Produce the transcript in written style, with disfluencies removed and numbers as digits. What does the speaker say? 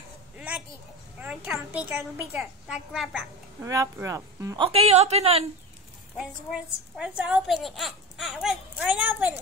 Not eat. I want to come bigger and bigger, like Rap Rap. Rap, rap. Okay, you open on. Where's the opening? Where's the opening?